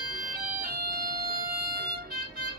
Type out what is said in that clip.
(no speech)